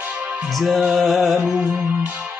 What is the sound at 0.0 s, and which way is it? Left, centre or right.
Music, right.